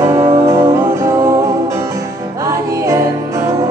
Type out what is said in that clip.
Ani jednu.